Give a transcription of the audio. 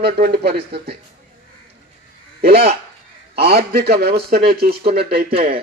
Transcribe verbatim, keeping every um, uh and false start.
ఉన్నటువంటి పరిస్థితి. ఇలా ఆర్థిక వ్యవస్థనే చూసుకున్నట్టయితే.